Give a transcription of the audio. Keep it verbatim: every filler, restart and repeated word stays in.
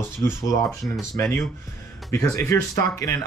Most useful option in this menu, because if you're stuck in an